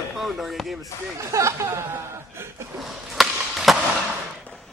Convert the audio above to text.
Phone during a game of skate.